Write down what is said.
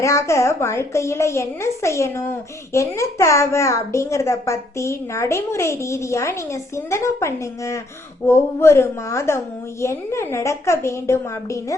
மாறாக வாழ்க்கையில என்ன செய்யணும், என்ன தேவை அப்படிங்கிறத பத்தி நடைமுறை ரீதியா நீங்க சிந்தனை பண்ணுங்க. ஒவ்வொரு மாதமும் என்ன நடக்க வேண்டும் அப்படின்னு.